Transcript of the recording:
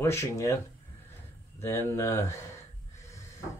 Bushing in, then